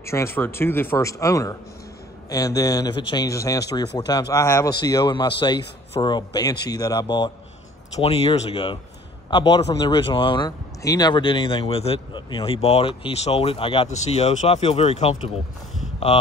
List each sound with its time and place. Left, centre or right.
0.0 s speech: centre